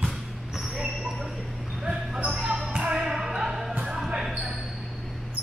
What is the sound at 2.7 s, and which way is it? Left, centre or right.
Music, centre.